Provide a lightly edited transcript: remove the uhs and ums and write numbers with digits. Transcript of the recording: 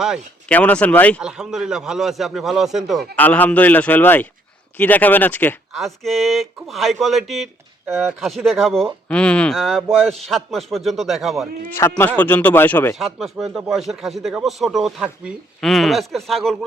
ভাই। কেমন আছেন ভাই? আলহামদুলিল্লাহ ভালো আছি, আপনি ভালো আছেন তো? আলহামদুলিল্লাহ। সোহেল ভাই, কি দেখাবেন আজকে? আজকে খুব হাই কোয়ালিটির খাসি দেখাবো। হুম হুম বয়স 7 মাস পর্যন্ত দেখাবো আর কি। 7 মাস পর্যন্ত বয়স হবে। 7 মাস পর্যন্ত বয়সের খাসি দেখাবো, ছোট থাকবি। তবে আজকে ছাগলগুলো।